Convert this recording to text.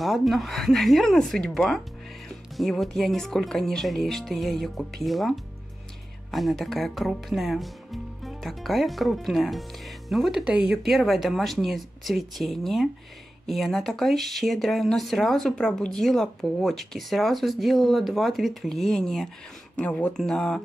Ладно, наверное, судьба. И вот я нисколько не жалею, что я ее купила. Она такая крупная, такая крупная. Ну вот это ее первое домашнее цветение. И она такая щедрая. Она сразу пробудила почки, сразу сделала два ответвления. Вот на